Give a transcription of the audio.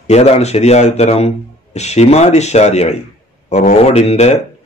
ഏതാണ് ശരിയായ ഉത്തരം? ഷിമാലി ഷാരിഇ, റോഡിന്റെ